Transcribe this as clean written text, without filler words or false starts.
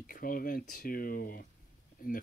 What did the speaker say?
Equivalent to in the